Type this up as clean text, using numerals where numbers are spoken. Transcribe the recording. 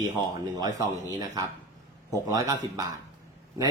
4ห่อ100ซองอย่างนี้นะครับ690 บาท ใน